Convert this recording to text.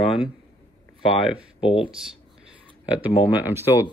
Run 5 bolts at the moment. I'm still